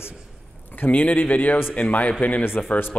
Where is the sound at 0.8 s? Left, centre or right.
Left.